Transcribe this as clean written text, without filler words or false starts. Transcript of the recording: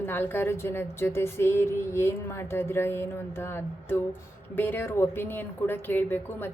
ನಾಲ್ಕಾರು ಜನದ ಜೊತೆ ಸೇರಿ ಏನು ಮಾಡ್ತಾಯಿದ್ದೀರಾ ಏನು ಅಂತ ಅದು ಬೇರೆಯವ್ರ ಒಪಿನಿಯನ್ ಕೂಡ ಕೇಳಬೇಕು. ಮತ್ತು.